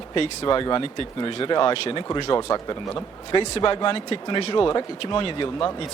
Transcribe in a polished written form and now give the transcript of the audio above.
PX Siber Güvenlik Teknolojileri AŞ'nin kurucu ortaklarındanım. GAİ Siber Güvenlik Teknolojileri olarak 2017 yılından